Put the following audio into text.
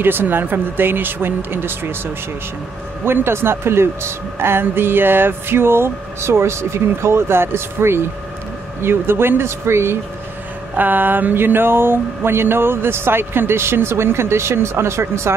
Petersen, and I'm from the Danish Wind Industry Association. Wind does not pollute, and the fuel source, if you can call it that, is free. The wind is free. You know, when you know the site conditions, the wind conditions on a certain site,